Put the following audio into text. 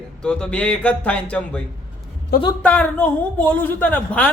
તો બે એક જ થાય ને ચમ ભાઈ? તો તું તારનો હું બોલું છું તને ભાન.